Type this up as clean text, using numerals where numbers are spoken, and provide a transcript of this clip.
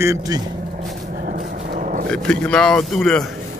They picking all through there.